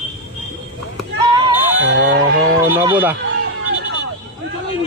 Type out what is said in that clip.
ওহো, নবদা।